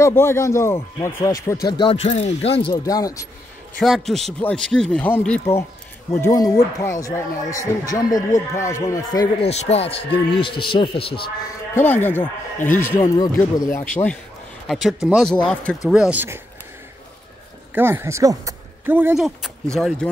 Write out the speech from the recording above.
Good boy, Gunzo. Mark Fresh, Protect Dog Training, and Gunzo down at Tractor Supply, excuse me, Home Depot. We're doing the wood piles right now. This little jumbled wood pile is one of my favorite little spots to get him used to surfaces. Come on, Gunzo. And he's doing real good with it, actually. I took the muzzle off, took the risk. Come on, let's go. Come on, Gunzo. He's already doing